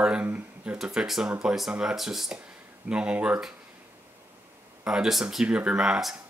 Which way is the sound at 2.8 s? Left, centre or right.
Centre.